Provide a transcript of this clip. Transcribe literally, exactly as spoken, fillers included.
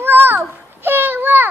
Hero!